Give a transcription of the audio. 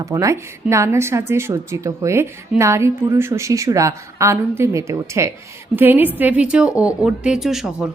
স্থাপনায় নানা সাজে সজ্জিত হয়ে নারী, পুরুষ ও শিশুরা আনন্দে মেতে ওঠে। ভেনিস, ত্রেভিজো ও ওরদেজো শহর।